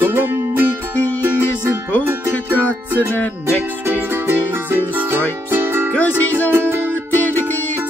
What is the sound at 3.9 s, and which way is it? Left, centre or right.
Music, right.